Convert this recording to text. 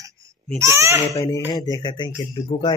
नीचे कुछ नहीं पहनी है। देख सकते हैं कि डुग्गू का।